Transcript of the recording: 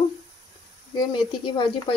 ये मेथी की भाजी।